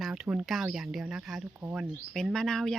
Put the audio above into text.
นาวทูนเกล้าอย่างเดียวนะคะ ทุกคนเป็นมะนาว